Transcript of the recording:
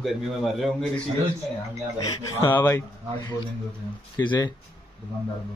गर्मी में मर रहे होंगे ऋषिकेश में, हम यहाँ। हाँ भाई। आज बोलेंगे। किसे? दुकानदार को।